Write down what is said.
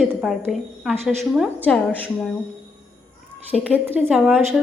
যেতে পারবে, আসার সময়ও যাওয়ার সময়ও। সেক্ষেত্রে যাওয়া আসার।